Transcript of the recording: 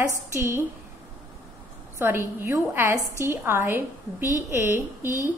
S T sorry USTIBAEL।